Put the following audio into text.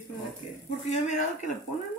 Ok. Porque yo he mirado que le ponen.